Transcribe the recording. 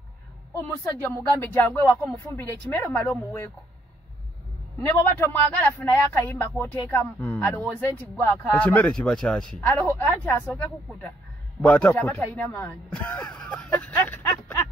Omusajja mugambe jangu ewako mufumbire ekimere omale omuweeko. Ne bw'oba tomwagala funayo akayimba k'oteekamu alowooze nti gwe akaaba. Ekimere kiba kyaki? Anti asooke kukkuta. Bw'atakkuta. Aba talina maanyi.